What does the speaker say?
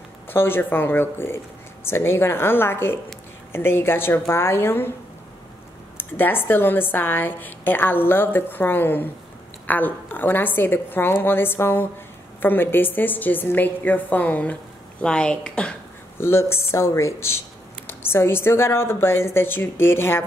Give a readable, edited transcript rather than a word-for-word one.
Close your phone real good. So now you're going to unlock it, and then you got your volume. That's still on the side, and I love the chrome. When I say the chrome on this phone, from a distance, just make your phone like look so rich. So you still got all the buttons that you did have.